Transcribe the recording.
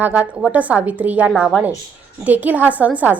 भागात वटसावित्री या नावाने देखील हा सण साजरा.